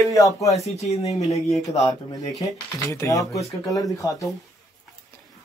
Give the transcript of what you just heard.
भी आपको ऐसी चीज नहीं मिलेगी 1000 रुपए में। देखें, मैं आपको इसका कलर दिखाता हूँ।